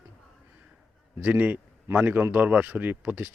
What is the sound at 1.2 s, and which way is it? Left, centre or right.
A man's voice, right.